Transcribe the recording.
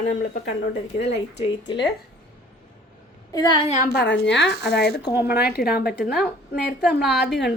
നമ്മളിപ്പോൾ കണ്ടുകൊണ്ടിരിക്കുന്നത് ലൈറ്റ് വെയ്റ്റിൽ. ഇതാണ് ഞാൻ പറഞ്ഞ, അതായത് കോമൺ ആയിട്ട് ഇടാൻ പറ്റുന്ന, നേരത്തെ നമ്മൾ ആദ്യം കണ്ട.